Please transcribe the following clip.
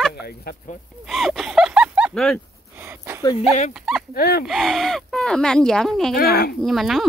Này, tỉnh đi em. Mấy anh giỡn nghe cả nhà, nhưng mà nắng.